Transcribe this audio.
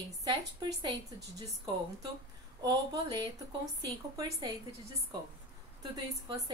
7% de desconto ou boleto com 5% de desconto. Tudo isso você